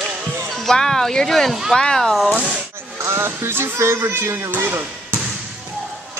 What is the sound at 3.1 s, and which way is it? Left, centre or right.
Speech, right.